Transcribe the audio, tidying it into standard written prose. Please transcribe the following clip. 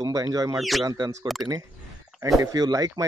ತುಂಬ ಎಂಜಾಯ್ ಮಾಡ್ತೀರಾ ಅಂತ ಅನ್ಸ್ಕೊಡ್ತೀನಿ. And if you like my